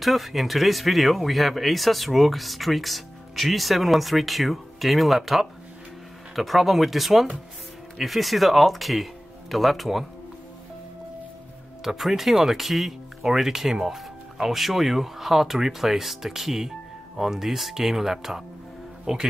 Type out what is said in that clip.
In today's video, we have Asus ROG Strix G713Q gaming laptop. The problem with this one, if you see the Alt key, the left one, the printing on the key already came off. I'll show you how to replace the key on this gaming laptop. Okay,